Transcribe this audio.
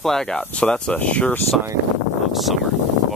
Flag out, so that's a sure sign of summer.